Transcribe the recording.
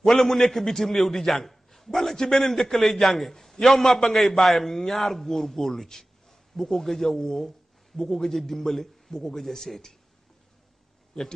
Wala mu nekk bitim réew di jàng, bala ci beneen dëkk lay jànge, yow ma ba ngay baayam ñaar góor góorlu ci, bu ko gëj a woo, bu ko gëj a dimbale, bu ko gëj a seeti. Ñetti.